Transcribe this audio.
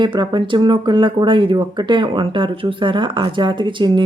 ప్రపంచంలో కల్లా కూడా ఇది ఒక్కటే అంటారు చూసారా, ఆ జాతికి చెందింది.